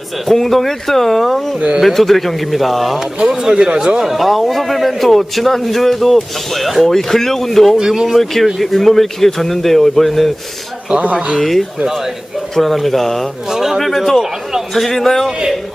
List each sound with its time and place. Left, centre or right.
0.3 s a man's voice: centre
3.4 s a man's voice: centre
4.0 s a man's voice: centre
7.8 s speech: centre
8.1 s a man's voice: centre
11.0 s speech: right
11.3 s a man's voice: centre
13.5 s speech: centre
13.8 s a man's voice: centre